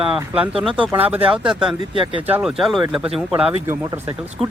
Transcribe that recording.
Plan તો નતો, પણ આ બધા આવતા હતા અને દિત્યા કે ચાલો ચાલો, એટલે પછી હું પણ આવી ગયો મોટરસાયકલ સ્કૂટી.